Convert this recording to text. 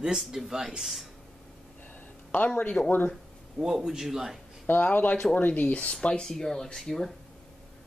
This device. I'm ready to order. What would you like? I would like to order the spicy garlic skewer.